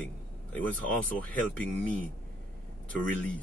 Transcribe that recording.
It was also helping me to release.